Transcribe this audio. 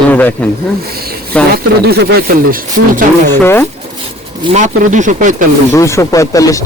দেখেন, হ্যাঁ, মাত্র 245। 200, মাত্র 245। 245।